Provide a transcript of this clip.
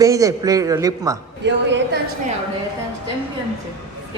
બેસી જાય લિફ્ટમાં. એવું હેતાંશ નહીં આવડે, હેતાંશ ચેમ્પિયન છે.